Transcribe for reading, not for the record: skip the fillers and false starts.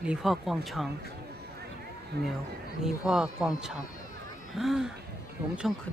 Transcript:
리화광창이네요. 리화광창. 엄청 크네.